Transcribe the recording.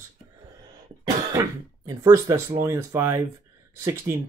In 1 Thessalonians 5:16.